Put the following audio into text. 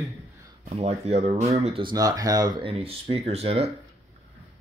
Unlike the other room, it does not have any speakers in it.